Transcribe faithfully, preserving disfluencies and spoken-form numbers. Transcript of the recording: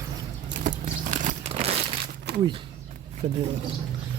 อุ้ยกระเด็น.